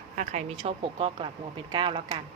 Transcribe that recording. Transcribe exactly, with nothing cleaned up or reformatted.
ถ้าใครไม่ชอบหกก็กลับหัวเป็นเก้าแล้วกัน